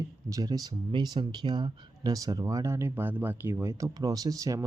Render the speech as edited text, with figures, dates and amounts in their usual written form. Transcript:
જ્યારે સંમેય સંખ્યાના સરવાળા અને બાદબાકી હોય તો પ્રોસેસ સેમ.